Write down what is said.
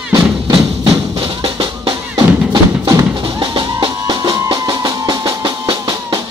(no speech)